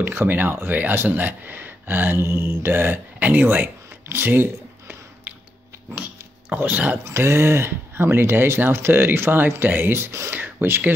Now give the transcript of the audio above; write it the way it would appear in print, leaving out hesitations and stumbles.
Coming out of it, hasn't there? And anyway, what's that there? How many days now? 35 days, which gives